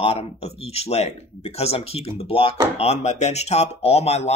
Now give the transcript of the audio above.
Bottom of each leg. Because I'm keeping the block on my bench top, all my